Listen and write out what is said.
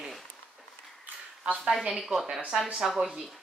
Αυτά γενικότερα, σαν εισαγωγή.